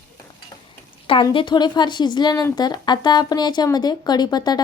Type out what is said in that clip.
कांदे थोडेफार शिजल्यानंतर आता आपण याच्यामध्ये कढीपत्ता.